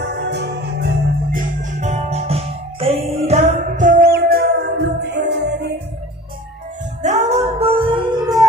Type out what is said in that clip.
Kei dang tawna lunghenin, na hun bul.